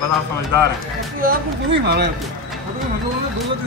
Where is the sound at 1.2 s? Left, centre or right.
Right.